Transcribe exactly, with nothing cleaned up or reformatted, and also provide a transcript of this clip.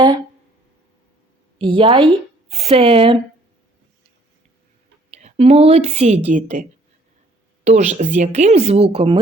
Яйце. Молодці, діти! Тож, з яким звуком ми